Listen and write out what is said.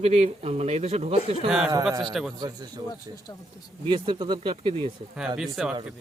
পেরিয়ে মানে এদেশে ঢোকার চেষ্টা হ্যাঁ, ঢোকার চেষ্টা করছে। বিএসএফ তাদেরকে আটকে দিয়েছে। হ্যাঁ, বিএসএফ আটকে।